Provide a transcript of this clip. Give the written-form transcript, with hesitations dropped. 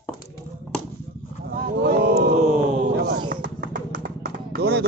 दो।